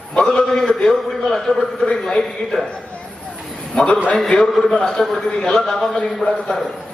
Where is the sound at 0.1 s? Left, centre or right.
Centre.